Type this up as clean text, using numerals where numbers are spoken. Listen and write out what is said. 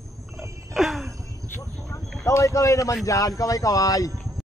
Kaway-kaway naman dyan, kaway-kaway.